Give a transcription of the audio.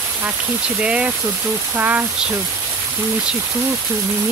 Aqui direto do pátio do Instituto.